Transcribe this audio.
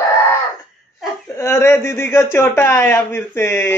अरे दीदी का छोटा आया फिर से।